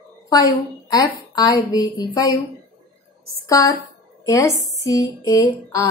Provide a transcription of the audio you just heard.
Five, FIVE, five. Scarf, SCARF.